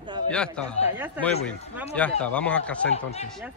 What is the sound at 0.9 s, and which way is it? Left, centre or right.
Speech, centre.